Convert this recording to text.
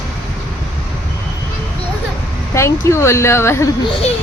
Thank you বললো আবার।